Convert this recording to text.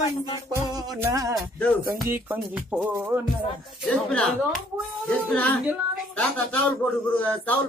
கொஞ்சி போனா கொஞ்சி கொஞ்சி போனா. தாத்தா டவல் போட்டு கொடு, டவல்.